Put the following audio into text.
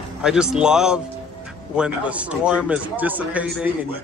I just love when the storm is dissipating and you